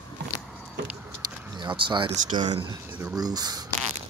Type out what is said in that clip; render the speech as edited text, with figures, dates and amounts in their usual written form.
The outside is done, the roof.